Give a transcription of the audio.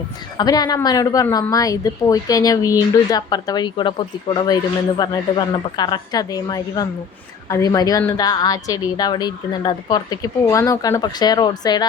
അപ്പോൾ ഞാൻ അമ്മേനോട് പറഞ്ഞു, അമ്മ ഇത് പോയി കഴിഞ്ഞാൽ വീണ്ടും ഇത് അപ്പുറത്തെ വഴി കൂടെ പൊത്തിക്കൂടെ വരുമെന്ന് പറഞ്ഞിട്ട് പറഞ്ഞപ്പോൾ കറക്റ്റ് അതേമാതിരി വന്നു. അതേമാതിരി വന്നത് ആ ചെടിയുടെ അവിടെ ഇരിക്കുന്നുണ്ട്. അത് പുറത്തേക്ക് പോകാൻ നോക്കാണ്, പക്ഷേ റോഡ് സൈഡ്.